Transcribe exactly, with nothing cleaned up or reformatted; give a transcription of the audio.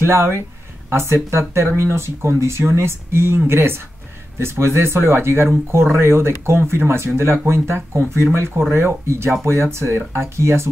Clave, acepta términos y condiciones e ingresa. Después de esto le va a llegar un correo de confirmación de la cuenta, confirma el correo y ya puede acceder aquí a su